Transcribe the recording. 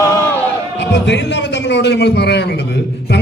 അപ്പൊ സൈനുൽ തങ്ങളോട് നമ്മൾ പറയാനുള്ളത്,